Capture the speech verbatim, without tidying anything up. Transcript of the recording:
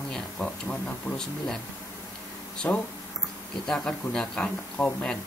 Kok cuma enam puluh sembilan? So, kita akan gunakan command.